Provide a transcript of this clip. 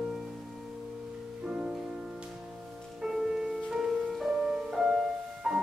(no speech)